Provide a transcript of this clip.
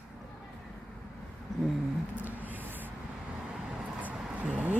네.